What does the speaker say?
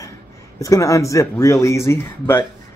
It's going to unzip real easy, but